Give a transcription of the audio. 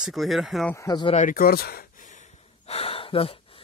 Basically here, you know, that's what I record. That.